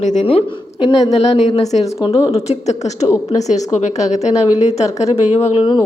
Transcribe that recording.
ಇನ್ನು ಇದನ್ನೆಲ್ಲ ನೀರನ್ನ ಸೇರಿಸ್ಕೊಂಡು ರುಚಿಗೆ ತಕ್ಕಷ್ಟು ಉಪ್ಪನ್ನ ಸೇರಿಸ್ಕೋಬೇಕಾಗುತ್ತೆ. ನಾವಿಲ್ಲಿ ತರಕಾರಿ ಬೇಯುವಾಗಲೂ.